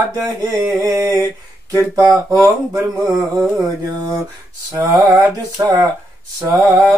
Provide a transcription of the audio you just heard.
Dahe kin pahong bermenye sa desa sa.